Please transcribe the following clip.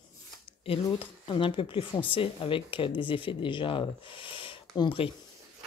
Et l'autre un peu plus foncé avec des effets déjà ombrés.